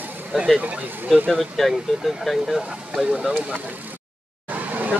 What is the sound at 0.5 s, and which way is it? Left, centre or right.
Speech, right.